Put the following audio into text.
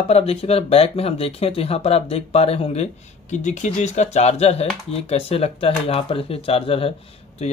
पर आप देखिए, अगर बैक में हम देखें तो यहाँ पर आप देख पा रहे होंगे कि देखिए जो इसका चार्जर है ये कैसे लगता है। यहाँ पर देखिए चार्जर है, तो।